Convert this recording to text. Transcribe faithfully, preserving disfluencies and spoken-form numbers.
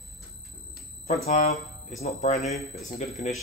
Front tyre is not brand new, but it's in good condition.